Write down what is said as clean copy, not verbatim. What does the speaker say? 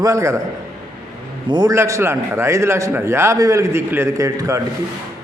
ఇవ్వాలి కదా. 3 లక్షలు అంటారు, 5 లక్షలు, 50,000కి దిక్కులేదు క్రెడిట్ కార్డుకి.